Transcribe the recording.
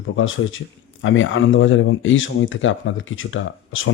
প্রকাশ হয়েছে। আমি আনন্দবাজার এবং এই সময় থেকে আপনাদের কিছুটা।